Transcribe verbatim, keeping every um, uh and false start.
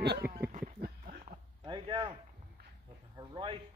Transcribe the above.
Lay down. Put her right.